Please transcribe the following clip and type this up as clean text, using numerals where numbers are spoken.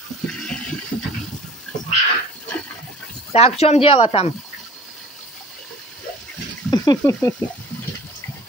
Так, в чем дело там?